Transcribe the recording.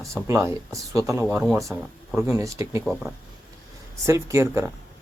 संपला आहे असं स्वतःला वारंवार सांगा. फॉरगिव्हनेस टेक्निक वापरा. सेल्फ केअर करा.